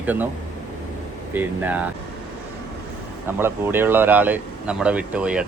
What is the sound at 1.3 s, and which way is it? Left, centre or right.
Speech, centre.